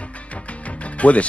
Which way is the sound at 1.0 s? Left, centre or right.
Left.